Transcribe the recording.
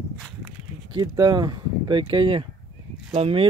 Aquí está pequeña. La mira.